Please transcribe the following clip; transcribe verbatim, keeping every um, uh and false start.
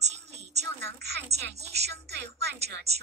睛里就能看见医生对患者求。